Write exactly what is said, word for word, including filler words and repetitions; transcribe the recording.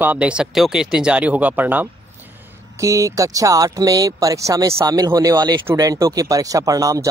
आप देख सकते हो कि इस दिन जारी होगा परिणाम कि कक्षा आठ में परीक्षा में शामिल होने वाले स्टूडेंटों के परीक्षा परिणाम।